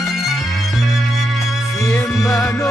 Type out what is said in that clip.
Si en vano.